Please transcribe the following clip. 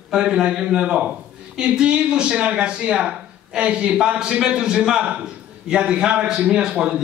Πρέπει να γίνουν εδώ. Ή τι είδους συνεργασία έχει υπάρξει με τους δημάρχους για τη χάραξη μιας πολιτικής.